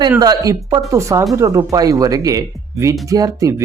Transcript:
20,000 ರೂಪಾಯಿವರೆಗೆ ವಿದ್ಯಾರ್ಥಿ.